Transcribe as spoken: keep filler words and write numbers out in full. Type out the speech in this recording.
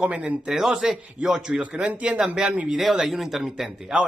Comen entre doce y ocho. Y los que no entiendan, vean mi video de ayuno intermitente. Ahora,